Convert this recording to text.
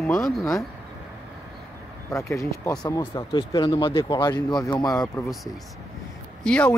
Filmando, né? Para que a gente possa mostrar. Estou esperando uma decolagem do avião maior para vocês. E a